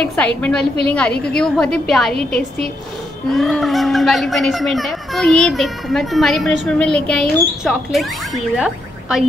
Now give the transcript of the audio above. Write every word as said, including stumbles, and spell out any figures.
Excitement वाली feeling आ रही है क्योंकि वो बहुत ही प्यारी टेस्टी वाली पनिशमेंट है। तो ये देखो, मैं तुम्हारी पनिशमेंट में लेके आई हूँ चॉकलेट सिरप और।